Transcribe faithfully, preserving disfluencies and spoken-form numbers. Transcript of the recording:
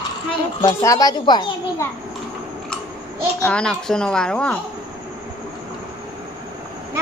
બસ, આ બાજુ પણ. આ નકશોનો વારો. હા.